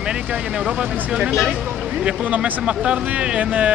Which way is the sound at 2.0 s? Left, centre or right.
Right.